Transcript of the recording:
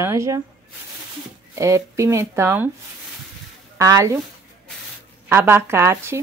Laranja, pimentão, alho, abacate.